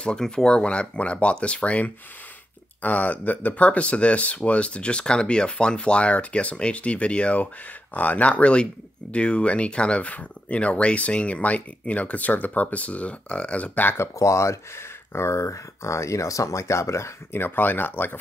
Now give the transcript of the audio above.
Looking for when I bought this frame. The purpose of this was to just kind of be a fun flyer to get some HD video, not really do any kind of, you know, racing. It might, you know, could serve the purposes as a backup quad or, you know, something like that, but, you know, probably not like a